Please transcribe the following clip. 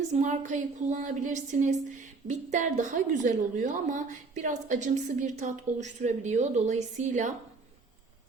Markayı kullanabilirsiniz. Bitter daha güzel oluyor ama biraz acımsı bir tat oluşturabiliyor. Dolayısıyla